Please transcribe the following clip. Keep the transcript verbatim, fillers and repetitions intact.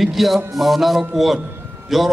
Likia Mau Narok Ward. Joro.